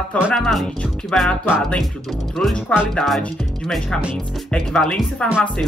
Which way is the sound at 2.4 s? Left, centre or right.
Left.